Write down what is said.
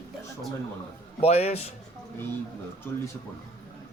সৌমেন মণ্ডল। বয়স? এই 40-এ পড়ল।